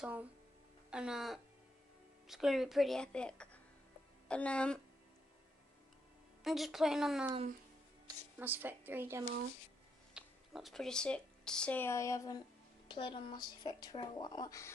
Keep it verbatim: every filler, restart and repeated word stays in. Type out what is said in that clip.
And uh, it's gonna be pretty epic. And um, I'm just playing on um Mass Effect three demo. Looks pretty sick to say I haven't played on Mass Effect for a while.